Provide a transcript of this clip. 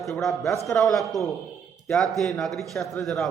केवढा अभ्यास करावा लागतो, त्यात हे नागरिकशास्त्र जरा.